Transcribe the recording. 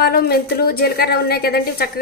మెంతులు, జీలకర్ర ఉన్నాయి కదండి, చక్కగా.